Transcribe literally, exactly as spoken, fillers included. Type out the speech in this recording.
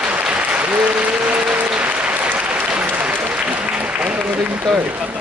えー、大阪で見たい。